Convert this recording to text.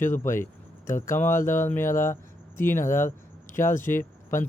रुपये, तर कमाल दर मिळाला 3400.